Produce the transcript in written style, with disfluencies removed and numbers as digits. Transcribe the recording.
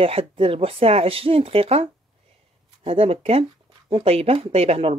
حد ربع ساعة 20 دقيقة، هذا مكان، ونطيبه normal.